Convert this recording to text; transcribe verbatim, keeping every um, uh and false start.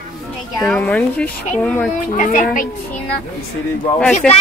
Legal. Tem um monte de espuma Tem muita aqui. Serpentina. Seria igual. É,